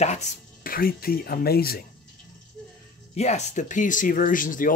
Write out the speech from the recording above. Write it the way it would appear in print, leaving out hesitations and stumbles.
That's pretty amazing. Yes, the PC versions, the